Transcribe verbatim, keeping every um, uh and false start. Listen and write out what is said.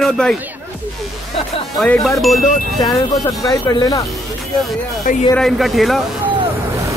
विनोद भाई, और एक बार बोल दो चैनल को सब्सक्राइब कर लेना। ठीक है भैया। ये रहा इनका ठेला।